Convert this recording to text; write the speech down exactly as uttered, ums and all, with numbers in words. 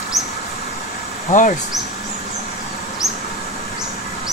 Horse.